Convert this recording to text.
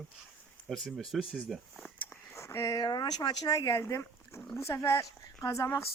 Ersin Bey, söz sizde. Rövanş maçına geldim. Bu sefer kazanmak.